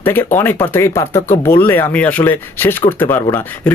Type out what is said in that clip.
দেখেন অনেক পার্থক্য, এই পার্থক্য বললে আমি আসলে শেষ করতে পারবো না।